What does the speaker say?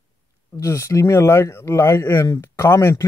Just leave me a like and comment, please.